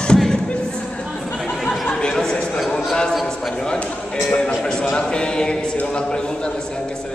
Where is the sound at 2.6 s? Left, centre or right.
Centre.